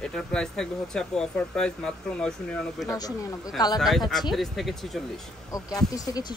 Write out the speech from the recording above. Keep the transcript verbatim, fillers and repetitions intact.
এটার প্রাইস থাকবে হচ্ছে আপু অফার প্রাইস মাত্র নয়শো নিরানব্বই টাকা। নয়শো নিরানব্বই। কালার দেখাচ্ছি। আটত্রিশ থেকে ছেচল্লিশ। ওকে, আটত্রিশ থেকে।